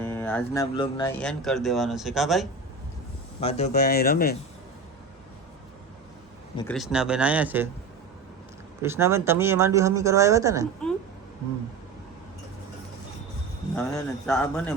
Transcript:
આજના બ્લોગના એન્ડ કરી દેવાનો છે કા ભાઈ? માધવભાઈ અહીં રમે ને કૃષ્ણાબેન અહીંયા છે. કૃષ્ણાબેન, તમે એ માંડવી હમી કરવા આવ્યા હતા ને? હવે ને ચા બને.